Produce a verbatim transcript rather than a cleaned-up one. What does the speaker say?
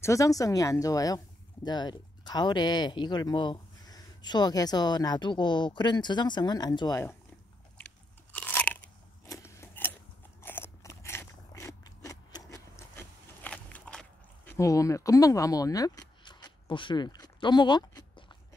저장성이 안 좋아요. 이제 가을에 이걸 뭐 수확해서 놔두고 그런 저장성은 안 좋아요. 오, 금방 다 먹었네? 혹시 또 먹어?